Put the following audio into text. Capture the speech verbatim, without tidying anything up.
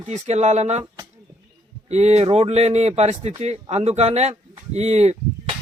తీసుకెళ్లాలన్నా ఈ రోడ్ లేని పరిస్థితి. అందుకనే ఈ.